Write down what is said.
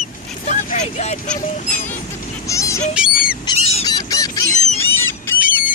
It's not very good for me.